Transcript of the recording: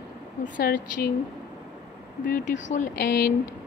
Searching beautiful and.